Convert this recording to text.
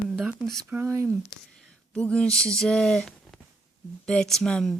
Darkness Prime. Bugün size Batman.